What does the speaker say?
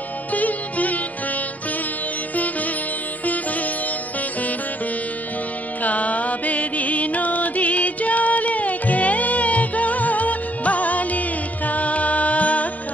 কাবেরী নদী জলে কে গো বালিকা।